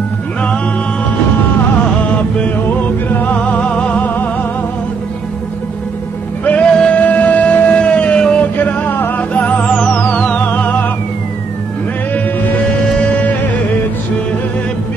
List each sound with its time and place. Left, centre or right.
2.1 s music: left
3.3 s music: left
4.0 s music: left
6.4 s music: left
8.5 s music: left